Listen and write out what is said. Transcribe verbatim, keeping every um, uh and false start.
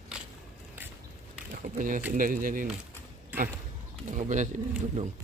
Ako pa niya si Inday Janina. Ah, ako pa niya si Inday Dudong.